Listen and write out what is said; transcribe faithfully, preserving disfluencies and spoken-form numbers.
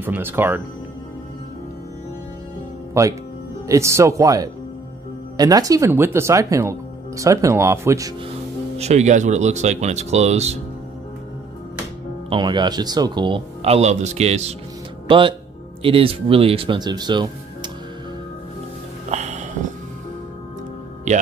From this card. Like, it's so quiet. And that's even with the side panel, side panel off, which I'll show you guys what it looks like when it's closed. Oh my gosh, it's so cool. I love this case. But it is really expensive, so.